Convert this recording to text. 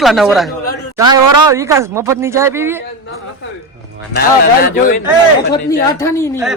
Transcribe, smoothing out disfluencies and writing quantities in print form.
એટલા નવરા ચાય વાળા વિકાસ, મફતની ચાય પીવી? હા ભાઈ, મફતની આઠાની નહીં.